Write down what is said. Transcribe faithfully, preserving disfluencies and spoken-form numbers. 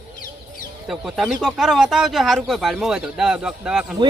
તો કો- તમે કોઈ કરો, બતાવો છો સારું કોઈ ભાડમાં હોય તો દવા- દવા- દવાખાનું.